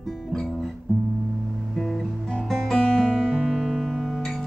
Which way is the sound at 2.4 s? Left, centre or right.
Centre.